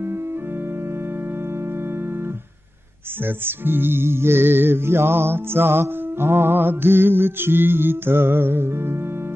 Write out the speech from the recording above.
Să-ți fie viața adâncită.